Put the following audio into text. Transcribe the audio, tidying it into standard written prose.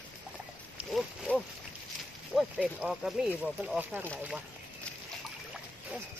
โอ้ โอ้ โอ้ย เต้นออกก็มีบ่ มันออกทางไหนวะ โอ้